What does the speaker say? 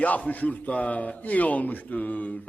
Yapışırsa iyi olmuştur.